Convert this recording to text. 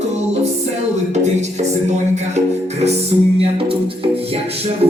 Коло все летить, зимонька, красуня тут, як же.